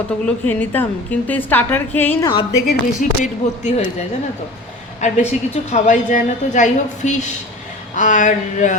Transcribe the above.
কতগুলো খেয়ে নিতাম, কিন্তু এই স্টার্টার খেয়েই না অর্ধেকের বেশি পেট ভর্তি হয়ে যায় জানো তো, আর বেশি কিছু খাওয়াই যায় না। তো যাই হোক, ফিশ আর